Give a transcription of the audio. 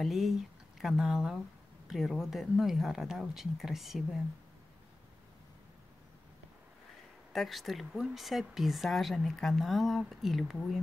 Полей, каналов, природы, но и города очень красивые. Так что любуемся пейзажами каналов и любуемся.